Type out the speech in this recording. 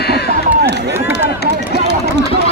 Pertama.